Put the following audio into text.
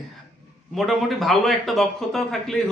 মোটামুটি ভালো একটা দক্ষতা থাকলেই।